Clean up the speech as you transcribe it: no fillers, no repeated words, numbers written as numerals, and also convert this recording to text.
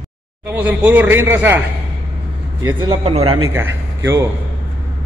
Estamos en puro ring, raza. Y esta es la panorámica. ¿Qué hubo?